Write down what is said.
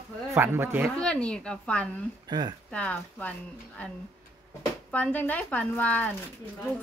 ฝันบ่เจ๊ เมื่อคืนนี่ก็ฝัน เออ จ้า ฝันจั่งใด๋ ฝันว่าลูก